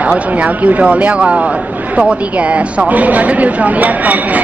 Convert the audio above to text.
我仲有叫做呢一個多啲嘅 sauce，我都叫做呢一個嘅。